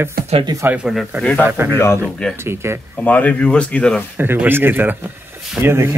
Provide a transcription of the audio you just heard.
3500 rate आपको भी याद हो गया। ठीक है, हमारे व्यूअर्स की तरह, व्यूअर्स की तरह। ये देखिए।